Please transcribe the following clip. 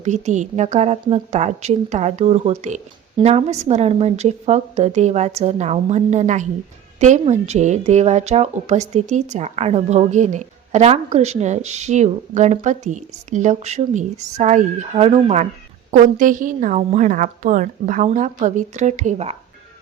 भीती, नकारात्मकता, चिंता दूर होते. नामस्मरण म्हणजे फक्त देवाचं नाव म्हणणं नाही, ते म्हणजे देवाच्या उपस्थितीचा अनुभव घेणे. रामकृष्ण, शिव, गणपती, लक्ष्मी, साई, हनुमान कोणतेही नाव म्हणा, पण भावना पवित्र ठेवा.